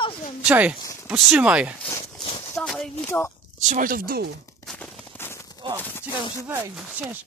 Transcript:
Czekaj, potrzymaj. Dawaj mi to. Trzymaj to w dół. O, czekaj, muszę wejść, bo jest ciężko.